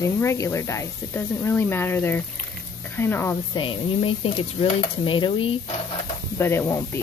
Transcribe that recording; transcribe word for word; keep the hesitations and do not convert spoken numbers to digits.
Regular diced. It doesn't really matter. They're kind of all the same. And you may think it's really tomatoey, but it won't be.